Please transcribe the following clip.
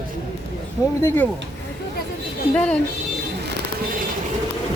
ছবি দেখে। দাঁড়ান।